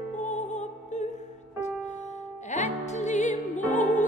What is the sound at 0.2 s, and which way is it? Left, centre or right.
Music, left.